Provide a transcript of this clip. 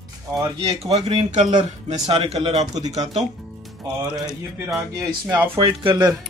और ये aqua green colour, मैं सारे कलर आपको दिखाता हूँ। और ये फिर आ गया इसमें off white colour.